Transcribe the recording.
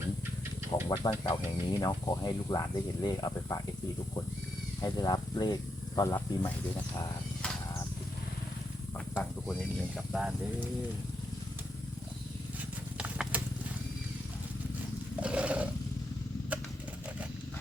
ของวัดบ้านเก่าแห่งนี้เนาะขอให้ลูกหลานได้เห็นเลขเอาไปฝาก FC ทุกคน ให้ได้รับเลขต้อนรับปีใหม่ด้วยนะครับครับ ปังๆทุกคนให้มีเงินกลับบ้านเด้อ